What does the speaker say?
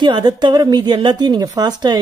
அதை தவிர மீதி எல்லாத்தையும் நீங்கள் ஃபாஸ்ட்டாக.